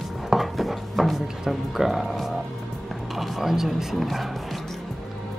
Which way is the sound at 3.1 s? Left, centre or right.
Centre.